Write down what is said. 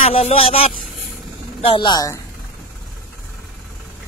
Lĕ luai ƀăt. Đah lĕ.